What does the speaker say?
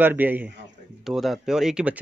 बार ब्याई है, दो दांत पे और एक ही बच्चा।